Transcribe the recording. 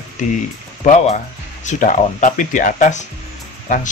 Di bawah sudah on, tapi di atas langsung.